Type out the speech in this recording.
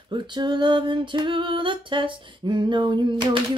Put your love into the test. You know, you know, you.